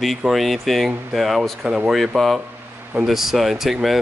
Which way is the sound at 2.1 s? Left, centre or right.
Centre.